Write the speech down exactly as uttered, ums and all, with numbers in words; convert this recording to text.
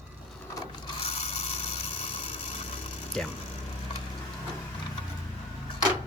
แจ่ม